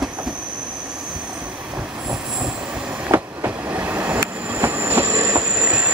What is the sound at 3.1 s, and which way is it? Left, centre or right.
Train, right.